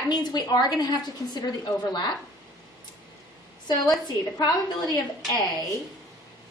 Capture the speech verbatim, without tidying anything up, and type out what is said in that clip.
Means we are gonna have to consider the overlap. So let's see, the probability of A